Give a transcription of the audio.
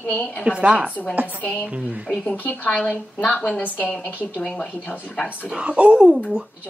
Me and have a chance to win this game, or you can keep Kyland, not win this game, and keep doing what he tells you guys to do. Oh!